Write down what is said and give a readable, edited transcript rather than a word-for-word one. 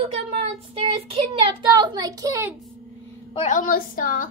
Monster has kidnapped all of my kids. Or almost all.